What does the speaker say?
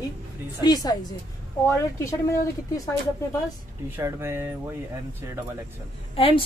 Free size है। और T shirt में तो कितनी साइज अपने पास? टी शर्ट में वही M से XXL। M।